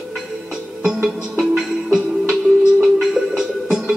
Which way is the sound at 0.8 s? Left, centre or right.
Centre.